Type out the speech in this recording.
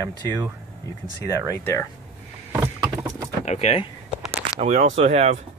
M2. You can see that right there. Okay. And we also have